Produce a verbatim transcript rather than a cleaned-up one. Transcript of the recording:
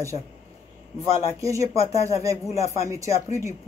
Voilà, que je partage avec vous, la famille. Tu as pris du poids.